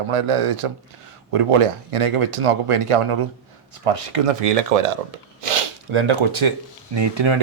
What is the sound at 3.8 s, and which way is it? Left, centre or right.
Speech, right.